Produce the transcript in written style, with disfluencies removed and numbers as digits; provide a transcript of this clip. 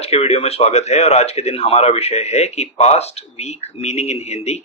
आज के वीडियो में स्वागत है और आज के दिन हमारा विषय है कि past week meaning in Hindi.